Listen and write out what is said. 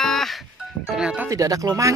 Ternyata tidak ada kelomang.